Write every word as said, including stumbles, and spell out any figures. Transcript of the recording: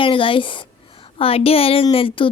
Guys. അടി വരെ നിലത്തു.